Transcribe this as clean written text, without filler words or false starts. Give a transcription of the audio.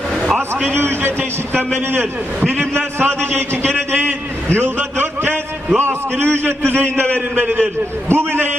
Asgari ücrete eşitlenmelidir. Primler sadece iki kere değil, yılda dört kez ve asgari ücret düzeyinde verilmelidir. Bu bile